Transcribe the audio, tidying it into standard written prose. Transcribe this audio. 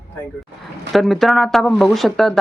Thank you. तर मित्रांनो, आता आपण बघू शकता.